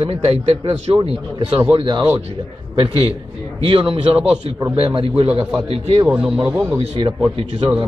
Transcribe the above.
A interpretazioni che sono fuori dalla logica, perché io non mi sono posto il problema di quello che ha fatto il Chievo, non me lo pongo visto i rapporti che ci sono tra